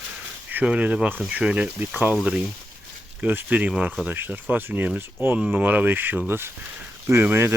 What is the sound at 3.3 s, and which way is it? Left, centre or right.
Speech, right.